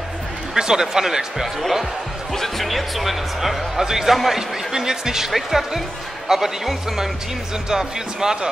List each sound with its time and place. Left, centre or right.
0.6 s speech: right
1.6 s speech: centre